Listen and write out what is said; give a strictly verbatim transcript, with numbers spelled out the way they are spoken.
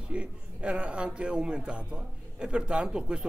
Era anche aumentato e pertanto questo.